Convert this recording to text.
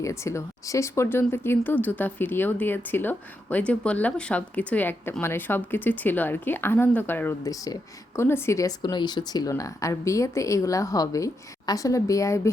গিয়েছিল। শেষ পর্যন্ত কিন্তু জুতা ফিরিয়েও দিয়েছিল। ওই যে বললাম সব কিছুই একটা মানে সব কিছু ছিল আর কি আনন্দ করার উদ্দেশ্যে, কোনো সিরিয়াস কোনো ইস্যু ছিল না। আর বিয়েতে এগুলা হবেই। আসলে বিয়ায়।